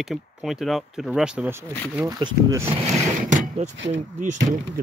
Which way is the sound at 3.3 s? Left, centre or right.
Right.